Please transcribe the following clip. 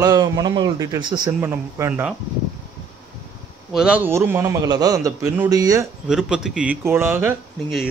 மணமகள் டீட்டெயில்ஸை சென்ட் பண்ண வேண்டாம். ஏதாவது ஒரு மணமகள், அதாவது அந்த பெண்ணுடைய விருப்பத்துக்கு ஈக்குவலாக நீங்கள்